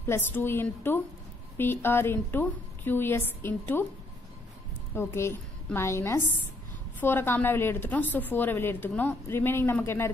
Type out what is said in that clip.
Plus 2 into PR into QS into, okay, minus 4 காமனாக வெளியே எடுத்துட்டோம். ஸோ 4 வெளியே எடுத்துக்கணும். ரிமைனிங் நமக்கு என்ன?